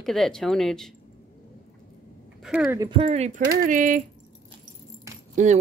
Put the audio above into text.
Look at that tonage. Pretty, pretty, pretty. And then